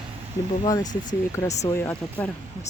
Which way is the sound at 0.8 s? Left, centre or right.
Left.